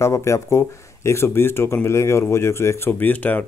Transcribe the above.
पे आपको 120 टोकन मिलेंगे और वो जो 120